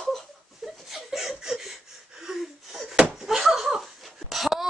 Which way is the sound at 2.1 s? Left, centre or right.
Centre.